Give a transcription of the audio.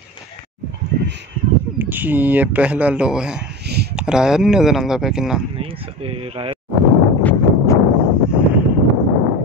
जी ये पहला लो है। राया नहीं नज़र आंदा पिया किन्ना? नहीं राया।